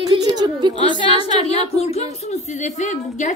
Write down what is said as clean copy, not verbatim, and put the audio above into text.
Küçücük bir kuş. Arkadaşlar ya korkuyor musunuz siz Efe?